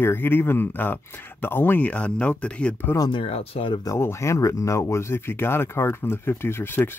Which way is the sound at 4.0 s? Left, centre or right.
Left.